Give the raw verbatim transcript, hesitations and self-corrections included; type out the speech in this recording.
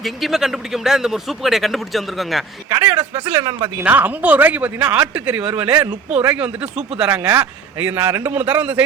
எங்கேயுமே கண்டுபிடிக்க முடியாது. இந்த ஒரு சூப்பு கடையை கண்டுபிடிச்சு வந்திருக்காங்க. கடையோட ஸ்பெஷல் என்னன்னு பார்த்தீங்கன்னா, ஐம்பது ரூபாய்க்கு பார்த்தீங்கன்னா ஆட்டுக்கறி வறுவல், முப்பது ரூபாய்க்கு வந்துட்டு சூப்பு தராங்க. இது நான் ரெண்டு மூணு தடவை இந்த.